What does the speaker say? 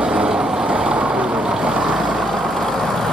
(no speech)